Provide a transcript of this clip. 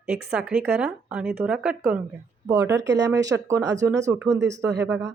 एक साखळी करा आणि दोरा कट करून घ्या. बॉर्डर केल्यामुळे षटकोन अजूनच उठून दिसतो. हे बघा.